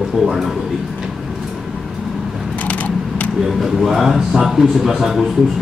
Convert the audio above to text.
Warna putih. Yang kedua, Sabtu 11 Agustus.